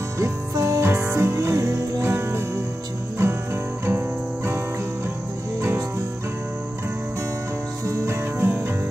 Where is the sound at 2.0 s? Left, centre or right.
Right.